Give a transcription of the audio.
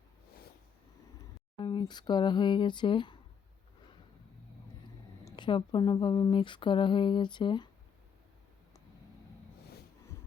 Mix করা হয়ে গেছে, সম্পূর্ণভাবে মিক্স করা হয়ে গেছে।